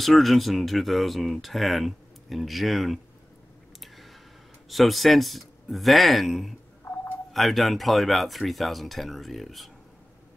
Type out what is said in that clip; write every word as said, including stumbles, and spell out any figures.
Resurgence in two thousand ten, in June. So since then, I've done probably about three thousand ten reviews.